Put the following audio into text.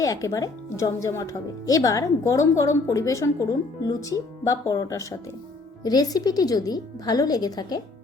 একেবারে জমজমাট হবে। এবার গরম গরম পরিবেশন করুন লুচি বা পরোটার সাথে। রেসিপিটি যদি ভালো লেগে থাকে।